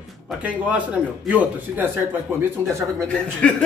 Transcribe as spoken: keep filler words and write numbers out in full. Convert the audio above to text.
Pra quem gosta, né, meu? E outra, se der certo vai comer, se não der certo vai comer dentro.